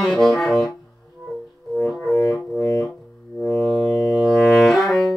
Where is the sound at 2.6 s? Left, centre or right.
Left.